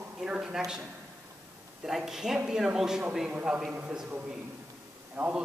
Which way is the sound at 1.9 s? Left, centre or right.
Centre.